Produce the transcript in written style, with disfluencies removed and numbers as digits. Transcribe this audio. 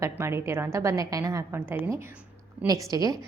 Cut ಮಾಡಿ ಇಟ್ಟಿರುವಂಥ ಬದನೆಕಾಯಿನ ಹಾಕ್ಕೊಳ್ತಾ ಇದ್ದೀನಿ. ನೆಕ್ಸ್ಟಿಗೆ.